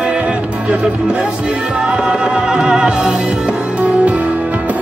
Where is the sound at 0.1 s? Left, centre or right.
Centre.